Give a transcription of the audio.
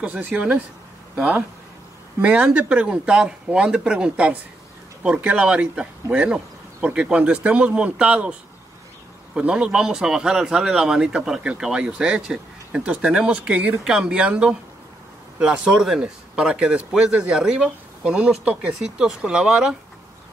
Sesiones, ¿verdad? Me han de preguntar o han de preguntarse, ¿por qué la varita? Bueno, porque cuando estemos montados, pues no nos vamos a bajar a alzarle la manita para que el caballo se eche. Entonces tenemos que ir cambiando las órdenes para que después desde arriba, con unos toquecitos con la vara,